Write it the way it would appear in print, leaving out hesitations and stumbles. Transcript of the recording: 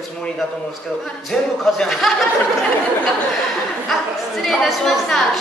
つもりだと思うんですけど、全部和也なんです。あ、失礼いたしました。